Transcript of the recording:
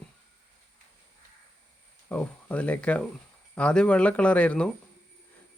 ഓ, അതിലേക്ക് ആദ്യം വെള്ള കളറായിരുന്നു.